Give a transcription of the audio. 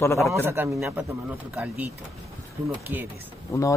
Toda la carretera. Vamos a caminar para tomar nuestro caldito. Tú no quieres. Una hora.